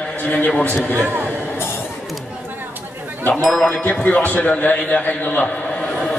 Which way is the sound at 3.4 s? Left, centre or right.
Centre.